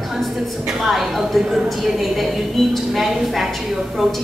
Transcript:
Constant supply of the good DNA that you need to manufacture your protein.